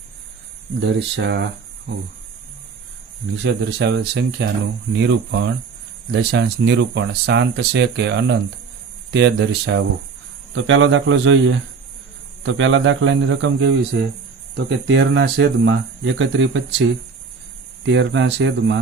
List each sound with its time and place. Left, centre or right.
0.7 s speech: right
3.4 s speech: right